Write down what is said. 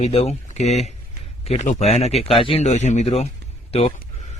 દઉં કે કેટલો ભયાનક એ કાચિંડો છે મિત્રો. તો.